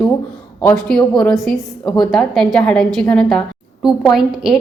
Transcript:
2 osteoporosis होता. त्यांच्या हाडांची घनता 2.8.